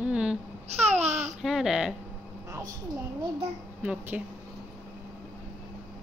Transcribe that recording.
হ্যাঁ। হ্যাঁ রে। ଆସିଲାନି ତ। ଓକେ।